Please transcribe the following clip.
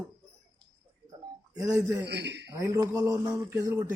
ఏదైతే రైలు రోకోలో ఉన్న కేసులు కొట్టి.